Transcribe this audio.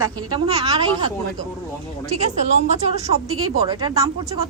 দেখেন, এটা মনে হয় 2.5 হাত মতো, ঠিক আছে? লম্বা চড়া সব দিকেই বড়। এটার দাম পড়ছে কত?